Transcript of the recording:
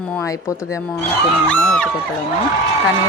అయిపోతుందేమో అనుకున్నాము ఊత కొట్టడము, కానీ.